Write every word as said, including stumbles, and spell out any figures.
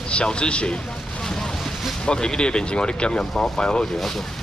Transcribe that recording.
小只鳕鱼，我给你的面前，予你检验，帮我摆好者，阿做。